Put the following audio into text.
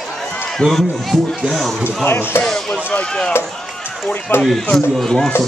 That'll be a fourth down for the Comets. Last year it was like 45 to 30. Maybe a 2-yard loss on.